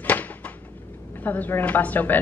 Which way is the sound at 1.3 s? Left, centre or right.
Left.